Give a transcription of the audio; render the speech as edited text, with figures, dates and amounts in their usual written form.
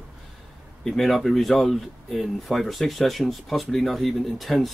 It may not be resolved in 5 or 6 sessions, possibly not even in 10